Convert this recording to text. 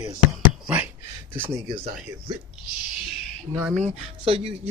Is on the right. This nigga's out here rich. You know what I mean? So you.